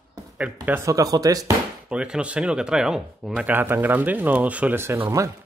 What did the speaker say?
El pedazo de cajote este, porque es que no sé ni lo que trae, vamos. Una caja tan grande no suele ser normal.